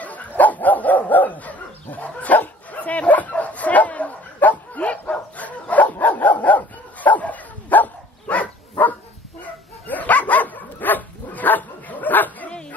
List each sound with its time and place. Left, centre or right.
0.0 s dog: left